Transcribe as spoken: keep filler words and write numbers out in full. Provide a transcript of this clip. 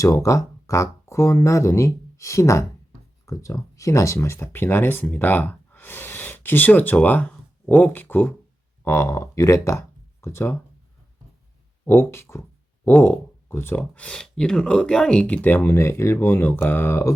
が学校などに避難. 그죠? 避難しました. 피난했습니다. 気象庁は大きく 어, 揺れた. 그죠? 大きく. 오, 그죠? 이런 억양이 있기 때문에 일본어가.